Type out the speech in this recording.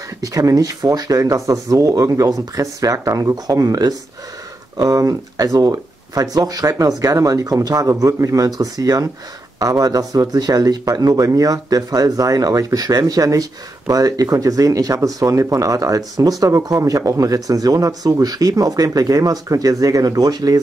Ich kann mir nicht vorstellen, dass das so irgendwie aus dem Presswerk dann gekommen ist. Also, falls doch, schreibt mir das gerne mal in die Kommentare, würde mich mal interessieren. Aber das wird sicherlich nur bei mir der Fall sein, aber ich beschwere mich ja nicht, weil ihr könnt ja sehen, ich habe es von Nippon Art als Muster bekommen. Ich habe auch eine Rezension dazu geschrieben auf Gameplay Gamers, könnt ihr sehr gerne durchlesen.